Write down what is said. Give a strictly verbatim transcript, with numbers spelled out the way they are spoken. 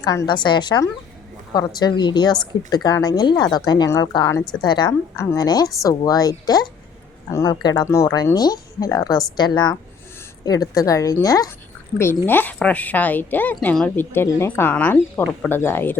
കണ്ട ശേഷം കുറച്ച് വീഡിയോസ് കിട്ടുകയാണെങ്കിൽ അതൊക്കെ ഞങ്ങൾ കാണിച്ചു തരാം. അങ്ങനെ സുഖമായിട്ട് ഞങ്ങൾ കിടന്നുറങ്ങി റെസ്റ്റെല്ലാം എടുത്തു കഴിഞ്ഞ് പിന്നെ ഫ്രഷായിട്ട് ഞങ്ങൾ വിറ്റലിനെ കാണാൻ പുറപ്പെടുകയായിരുന്നു.